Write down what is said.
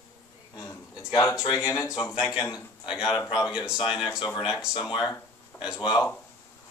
And it's got a trig in it, so I'm thinking I got to probably get a sine x over an x somewhere as well.